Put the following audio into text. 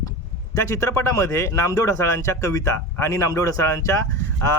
त्या चित्रपटामध्ये नामदेव ढसाळांच्या कविता आणि नामदेव ढसाळांच्या